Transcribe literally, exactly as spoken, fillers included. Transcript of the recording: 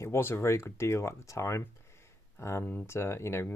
It was a very good deal at the time, and uh, you know,